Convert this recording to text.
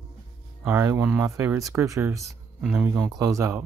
All right, one of my favorite scriptures, and then we're going to close out.